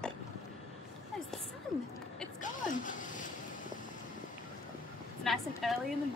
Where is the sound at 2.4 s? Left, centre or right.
Left.